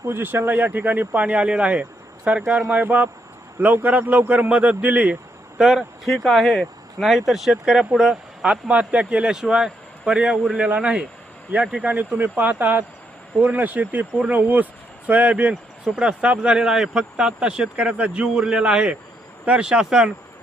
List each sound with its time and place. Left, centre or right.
0.0 s speech: right
5.5 s speech: centre
6.1 s speech: centre
7.0 s speech: centre; by 9.4 s right
9.4 s speech: centre